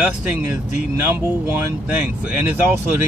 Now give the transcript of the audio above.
Dusting is the number one thing, and it's also the